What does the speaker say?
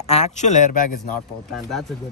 Actual airbag is not popped, and that's a good.